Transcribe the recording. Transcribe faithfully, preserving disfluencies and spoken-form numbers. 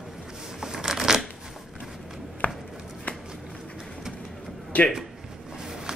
Okay.